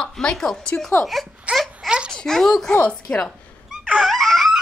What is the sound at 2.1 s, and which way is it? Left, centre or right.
Speech, centre.